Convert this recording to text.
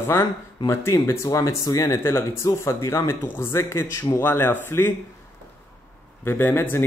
לבן, מתאים בצורה מצוינת אל הריצוף, הדירה מתוחזקת, שמורה להפליא, ובאמת זה